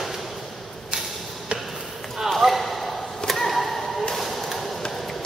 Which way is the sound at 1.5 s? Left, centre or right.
Right.